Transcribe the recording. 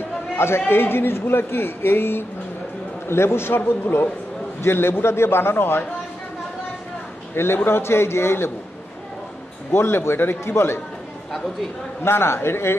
আচ্ছা, এই জিনিসগুলো কি, এই লেবুর শরবতগুলো যে লেবুটা দিয়ে বানানো হয়, এই লেবুটা হচ্ছে এই যে এই লেবু, গোল লেবু, এটারে কি বলে? কাগজি? না না,